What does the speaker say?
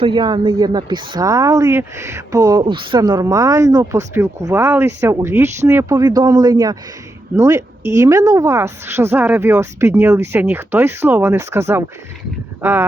Постоянні написали, все нормально, поспілкувалися, у лічне повідомлення. Ну, іменно вас, що зараз ви ось піднялися, ніхто й слова не сказав. А,